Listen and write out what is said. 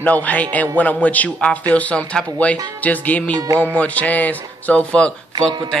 No hate, and when I'm with you, I feel some type of way. Just give me one more chance. So fuck with the